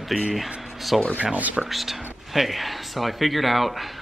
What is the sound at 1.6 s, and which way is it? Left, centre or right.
Speech, centre.